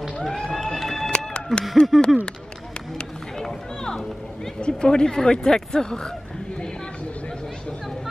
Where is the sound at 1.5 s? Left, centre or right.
Centre.